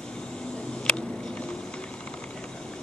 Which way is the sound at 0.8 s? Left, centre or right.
Left.